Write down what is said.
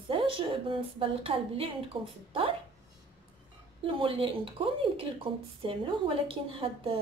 الزاج. بالنسبة للقالب اللي عندكم في الدار، ال moule اللي عندكم يمكن لكم تستعملوه، ولكن هاد.